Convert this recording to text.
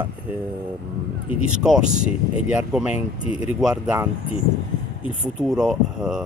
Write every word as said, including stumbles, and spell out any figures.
eh, i discorsi e gli argomenti riguardanti il futuro eh,